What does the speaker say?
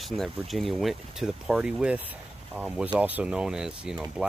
That Virginia went to the party with was also known as, you know, Black.